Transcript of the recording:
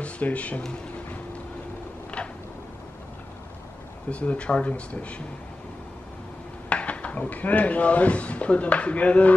Station. This is a charging station. Okay, now let's put them together.